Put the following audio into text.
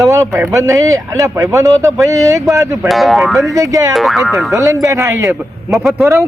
તમારો ભાઈબંધ નહીં? એટલે ભાઈબંધ હોય તો ભાઈ એક બાજુ, ભાઈબંધ ભાઈબંધની જગ્યાએ. આ તો કઈ ધંધો લઈને બેઠા છીએ, મફત થોડા. હું.